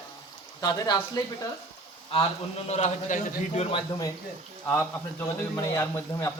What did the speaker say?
তাদের আসলেই বেটার। আর অন্যান্যরা হয়তো দেখা যাচ্ছে ভিডিওর মাধ্যমে আপনার যোগাযোগ মানে ইয়ার মাধ্যমে।